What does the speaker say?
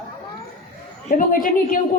এবং এটা নিয়ে কেউ।